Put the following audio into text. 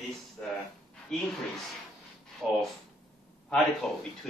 This increase of particle between.